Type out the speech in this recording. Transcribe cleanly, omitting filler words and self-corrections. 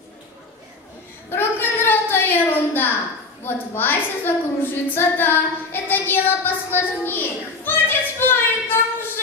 Рок-н-ролл-то ерунда. Вот Вася закружится, да, это дело посложнее. Хватит спорить, нам уже.